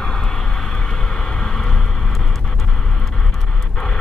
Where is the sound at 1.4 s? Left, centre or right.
Centre.